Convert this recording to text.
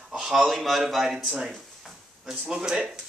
A highly motivated team. Let's look at it.